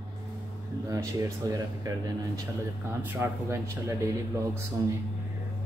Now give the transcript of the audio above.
Shares वगैरह भी कर देना। इंशाल्लाह जब काम स्टार्ट होगा इंशाल्लाह डेली व्लॉग्स होंगे।